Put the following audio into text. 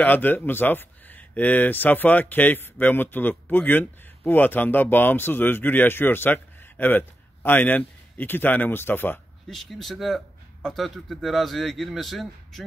Adı Musaf. Safa, keyif ve mutluluk. Bugün bu vatanda bağımsız, özgür yaşıyorsak, evet, aynen iki tane Mustafa. Hiç kimse de Atatürk'le teraziye girmesin. Çünkü